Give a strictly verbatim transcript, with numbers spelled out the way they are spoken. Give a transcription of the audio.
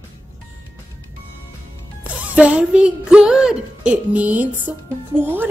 Very good. It needs water.